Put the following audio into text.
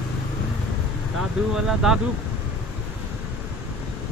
दादू वाला दादू।